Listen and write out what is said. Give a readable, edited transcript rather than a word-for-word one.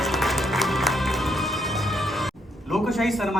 लोकशाही सन्मान.